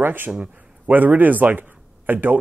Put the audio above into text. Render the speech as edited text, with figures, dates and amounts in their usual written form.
Direction, whether it is like, I don't